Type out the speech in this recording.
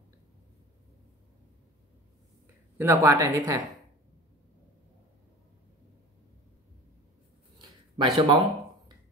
Chúng ta qua trang tiếp theo. Bài số 4.